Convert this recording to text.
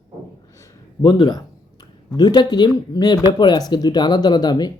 বন্ধুরা, দুইটা ক্রিমের ব্যাপারে আজকে দুইটা আলাদা আলাদা আমি